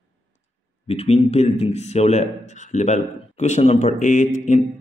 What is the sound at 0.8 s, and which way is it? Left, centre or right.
A man's voice, left.